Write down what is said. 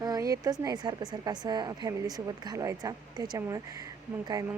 येतच नाही सारखं सारखं असं फॅमिलीसोबत घालवायचा. त्याच्यामुळं मग काय मग.